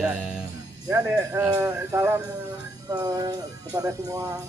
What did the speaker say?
Ya, deh, salam kepada semua.